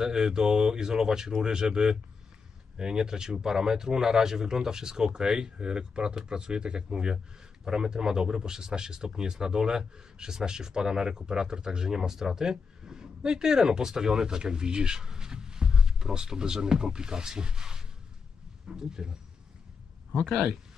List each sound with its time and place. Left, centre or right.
0.0 s speech: right